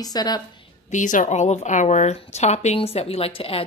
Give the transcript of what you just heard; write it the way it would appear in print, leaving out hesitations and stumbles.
Set up. These are all of our toppings that we like to add.